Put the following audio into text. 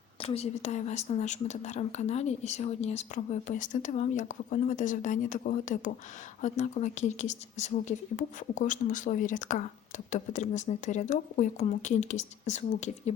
Друзі, вітаю вас на нашому телеграм-каналі, і сьогодні я спробую пояснити вам, як виконувати завдання такого типу. Однакова кількість звуків і букв у кожному слові рядка. Тобто потрібно знайти рядок, у якому кількість звуків і